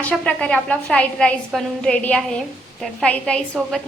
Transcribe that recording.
अशा प्रकारे आपला फ्राईड राईस बनवून रेडी आहे. तर फ्राईड राईससोबत.